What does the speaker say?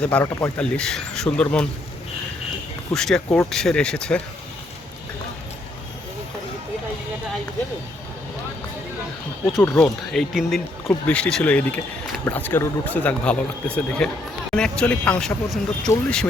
12টা 45, Sundarban Kushtia court সেরে এসেছে। প্রচুর রোদ, এই 3 দিন খুব বৃষ্টি ছিল এদিকে, বাট আজকে রোদ উঠছে, যাক ভালো লাগতেছে দেখে। মানে অ্যাকচুয়ালি পাংশা পর্যন্ত 40